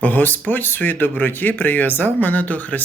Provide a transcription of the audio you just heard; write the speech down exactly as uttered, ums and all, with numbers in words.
Господь в своїй доброті прив'язав мене до Христа.